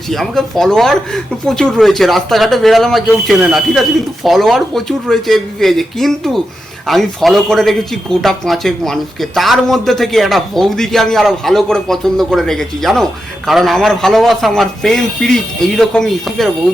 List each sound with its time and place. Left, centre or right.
0.1 s speech: centre